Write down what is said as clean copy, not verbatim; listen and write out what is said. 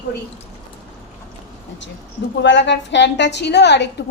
করি। আচ্ছা, দুপুরবেলাকার ফ্যানটা ছিল আর একটু।